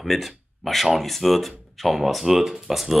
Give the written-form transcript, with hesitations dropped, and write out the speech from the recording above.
Mit. Mal schauen, wie es wird. Schauen wir mal, was wird, was wird.